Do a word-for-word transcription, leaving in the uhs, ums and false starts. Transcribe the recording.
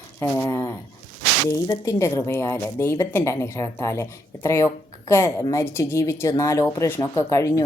ദൈവത്തിന്റെ കൃപയാൽ, ദൈവത്തിന്റെ അനുഗ്രഹത്താൽ ഇത്രയൊക്കെ മരിച്ച് ജീവിച്ച് നാല് ഓപ്പറേഷനൊക്കെ കഴിഞ്ഞു.